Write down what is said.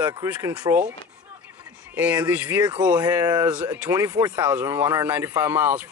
Cruise control. And this vehicle has 24,195 miles.